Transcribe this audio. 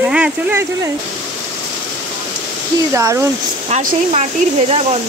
হ্যাঁ চলে আয়, চলে আয়। কি দারুণ! আর সেই মাটির ভেজা গন্ধ।